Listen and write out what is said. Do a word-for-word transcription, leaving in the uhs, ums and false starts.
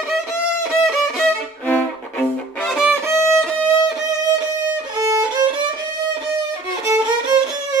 (no speech)